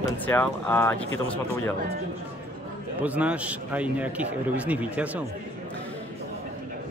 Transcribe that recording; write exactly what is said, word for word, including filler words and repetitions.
Potenciál a díky tomu jsme to udělali. Poznáš aj nejakých eurovíznych víťazov?